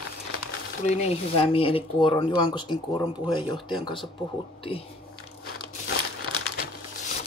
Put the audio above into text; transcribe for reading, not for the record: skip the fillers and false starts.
Tuli niin hyvä mieli kuoron, Juankosken kuoron puheenjohtajan kanssa puhuttiin.